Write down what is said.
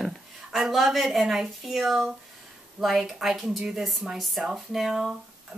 I love it, and I feel like I can do this myself now.